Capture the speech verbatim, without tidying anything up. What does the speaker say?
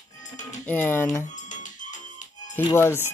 And he was